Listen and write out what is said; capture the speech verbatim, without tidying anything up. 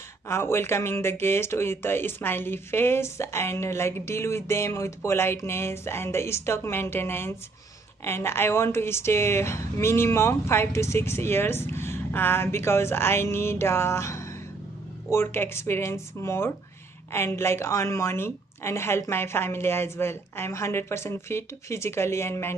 Uh, welcoming the guest with a smiley face and like deal with them with politeness and the stock maintenance. And I want to stay minimum five to six years uh, because I need uh, work experience more and like earn money and help my family as well. I am one hundred percent fit physically and mentally.